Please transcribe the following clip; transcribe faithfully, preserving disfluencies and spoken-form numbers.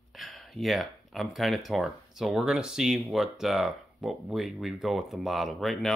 Yeah, I'm kind of torn. So we're gonna see what, uh, what we, we go with the model. Right now,